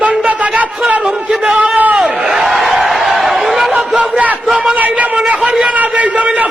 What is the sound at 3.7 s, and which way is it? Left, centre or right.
A man's voice, right.